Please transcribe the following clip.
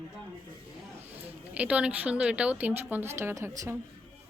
এটা অনেক সুন্দর, এটাও 350 টাকা থাকছে।